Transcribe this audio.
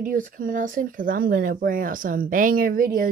Videos coming out soon because I'm gonna bring out some banger videos.